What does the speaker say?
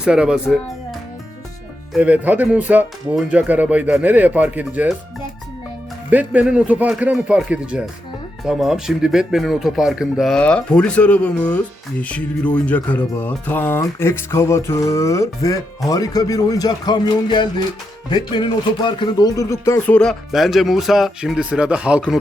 Arabası. Evet, hadi Musa, bu oyuncak arabayı da nereye park edeceğiz? Batman'in. Batman'in otoparkına mı park edeceğiz? Tamam, şimdi Batman'in otoparkında polis arabamız, yeşil bir oyuncak araba, tank, ekskavatör ve harika bir oyuncak kamyon geldi. Batman'in otoparkını doldurduktan sonra bence Musa şimdi sırada Hulk'ın